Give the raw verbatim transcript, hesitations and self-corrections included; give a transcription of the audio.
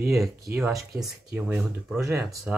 Aqui, eu acho que esse aqui é um erro de projeto, sabe?